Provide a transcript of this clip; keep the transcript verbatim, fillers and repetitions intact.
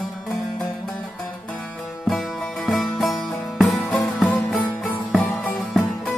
(no speech)